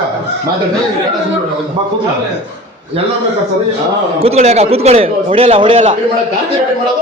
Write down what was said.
ಮಾತಾಡಿ. ಬಾ, ಕೂತ್ಕೊ. ಎಲ್ಲರನ್ನೂ ಕರ್ಸೋದು. ಕೂತ್ಕೊಳ್ಳಿ ಅಕ್ಕ, ಕೂತ್ಕೊಳ್ಳಿ. ಹೊಡೆಯಲ್ಲ, ಹೊಡೆಯಲ್ಲ. ರೆಡಿ ಮಾಡೋದು.